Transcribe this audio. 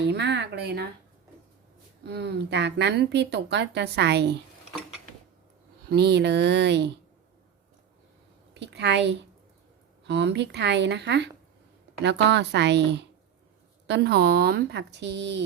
มากเลยนะ จากนั้นพี่ตุกก็จะใส่ นี่เลย พริกไทย หอมพริกไทยนะคะ แล้วก็ใส่ ต้นหอมผักชี